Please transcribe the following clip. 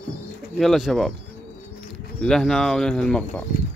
يلا شباب، لهنا وننهي المقطع.